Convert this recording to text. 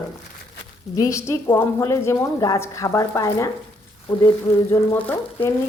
বৃষ্টি কম হলে যেমন গাছ খাবার পায় না ওদের প্রয়োজন মতো, তেমনি।